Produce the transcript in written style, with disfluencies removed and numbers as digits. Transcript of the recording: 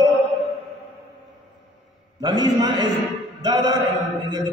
La misma es dada en el